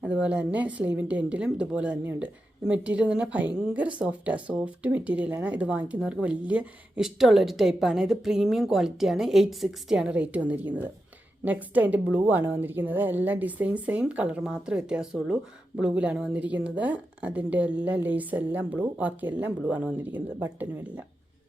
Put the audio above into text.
അതുപോലെ തന്നെ സ്ലീവിന്റെ എൻഡിലും ഇതുപോലെ തന്നെയുണ്ട്. മെറ്റീരിയൽ തന്നെ ഭയങ്കര സോഫ്റ്റ് മെറ്റീരിയലാണ്. ഇത് വാങ്ങിക്കുന്നവർക്ക് വലിയ ഇഷ്ടമുള്ളൊരു ടൈപ്പാണ്. ഇത് പ്രീമിയം ക്വാളിറ്റിയാണ്. 860 ആണ് റേറ്റ് വന്നിരിക്കുന്നത്. നെക്സ്റ്റ് അതിന്റെ ബ്ലൂ ആണ് വന്നിരിക്കുന്നത്. എല്ലാ design same, colour മാത്രമേ വ്യത്യാസമുള്ളൂ. ബ്ലൂവിലാണ് വന്നിരിക്കുന്നത്. അതിന്റെ എല്ലാ ലേസ് എല്ലാം ബ്ലൂ, ബാക്കിയെല്ലാം ബ്ലൂ ആണ് വന്നിരിക്കുന്നത്. ബട്ടണും എല്ലാം.